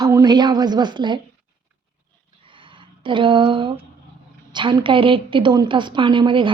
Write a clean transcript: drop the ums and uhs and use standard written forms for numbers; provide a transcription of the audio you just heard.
खाऊनही आवाज बसला आहे. तर छान कैऱ्या 1 ते 2 तास पाण्यामध्ये.